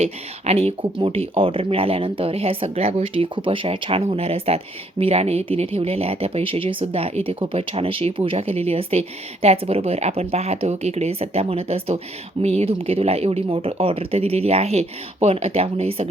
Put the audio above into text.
आणि खूप मोठी ऑर्डर मिळाल्यानंतर ह्या सगळ्या गोष्टी खूप अशा छान होणार असतात. मीराने तिने ठेवलेल्या त्या पैशाची सुद्धा इथे खूपच छान अशी पूजा केलेली असते. त्याचबरोबर आपण पाहतो की इकडे सत्या म्हणत असतो, मी धूमकेतूला एवढी मोठी ऑर्डर तर दिलेली आहे, पण त्याहूनही सगळी.